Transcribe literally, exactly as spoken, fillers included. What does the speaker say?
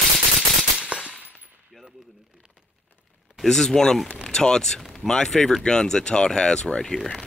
Yeah, that wasn't empty. This is one of Todd's, my favorite guns that Todd has right here.